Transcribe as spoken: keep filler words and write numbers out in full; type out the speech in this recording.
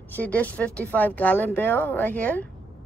See this fifty-five gallon barrel right here?